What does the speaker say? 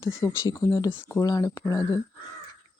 സൂക്ഷിക്കുന്ന ഒരു സ്കൂളാണ് ഇപ്പോൾ അത്.